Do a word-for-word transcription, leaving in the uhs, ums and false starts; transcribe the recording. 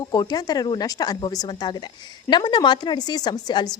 ಕೋಟ್ಯಾಂತರ ರು ನಷ್ಟ ಅನುಭವಿಸುವಂತಾಗಿದೆ. ನಮ್ಮನ್ನ ಮಾತನಾಡಿಸಿ ಸಮಸ್ಯೆ ಆಲಿಸಬೇಕು.